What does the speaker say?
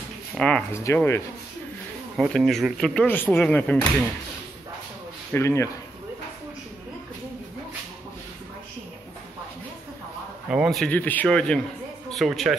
А, сделает. Вот они жулики. Тут тоже служебное помещение? Или нет? А вон сидит еще один соучастник.